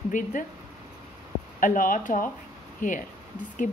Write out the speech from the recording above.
With a lot of hair, जिसके।